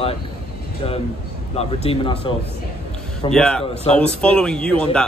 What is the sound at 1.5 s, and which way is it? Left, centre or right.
Speech, centre.